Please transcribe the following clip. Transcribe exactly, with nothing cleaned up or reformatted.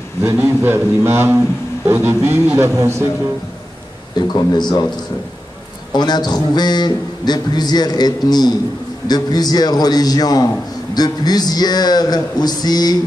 Venu vers l'imam, au début, il a pensé que est comme les autres. On a trouvé de plusieurs ethnies, de plusieurs religions, de plusieurs aussi.